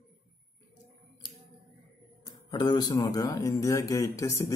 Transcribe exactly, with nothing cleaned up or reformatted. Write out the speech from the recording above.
അടുത്ത ക്വസ്റ്റ്യൻ നോക്കുക. India gate സ്ഥിതി